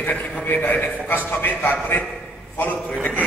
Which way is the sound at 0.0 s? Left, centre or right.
Left.